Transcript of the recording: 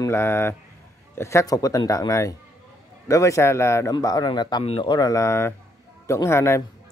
Là khắc phục cái tình trạng này. Đối với xe là đảm bảo rằng là tầm nổ rồi là chuẩn ha anh em.